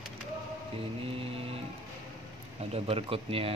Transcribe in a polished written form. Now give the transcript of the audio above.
Ini ada barcode-nya.